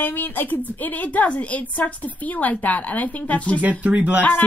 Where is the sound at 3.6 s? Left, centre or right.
Right.